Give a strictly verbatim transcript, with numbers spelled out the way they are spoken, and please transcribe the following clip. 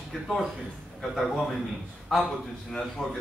Και τόσοι καταγόμενοι από την Σινασό και